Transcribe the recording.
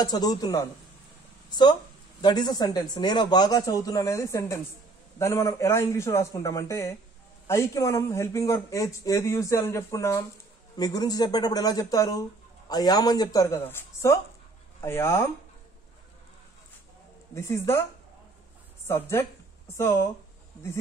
చదువుతున్నాను. So that is a sentence. నేను బాగా చదువుతున్నాను అనేది సెంటెన్స్. దాన్ని మనం ఎలా ఇంగ్లీష్లో రాసుకుంటామంటే, ఐకి మనం హెల్పింగ్ వర్బ్ ఏది యూజ్ చేయాలని చెప్పుకున్నాం? మీ గురించి చెప్పేటప్పుడు ఎలా చెప్తారు? I am అని చెప్తారు కదా. So I am, this is the subject. So this.